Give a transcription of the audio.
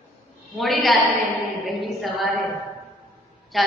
મોડી રાત્રે ને વહેલી સવારે.